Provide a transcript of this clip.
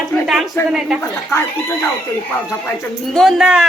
मिनिटं अंग सुद्धा नाही टाकलं. आता काय कुठं जाऊ तरी पावसा पाहायचं? दोनदा.